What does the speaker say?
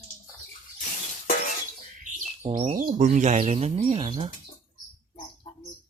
โอ้บึงใหญ่เลยนะเนี่ยนะ ใหญ่ค่ะ